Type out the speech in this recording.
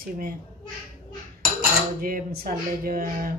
इसी में। और ये मसाले जो है।